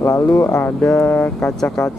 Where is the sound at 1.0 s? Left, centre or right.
Left.